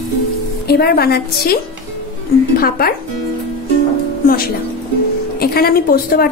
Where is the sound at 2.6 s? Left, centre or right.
Left.